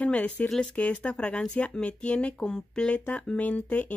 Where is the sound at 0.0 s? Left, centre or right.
Left.